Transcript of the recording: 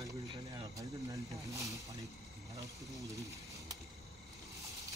पहले आया था इधर नाली तक पानी भरा, उसको तो उधर ही।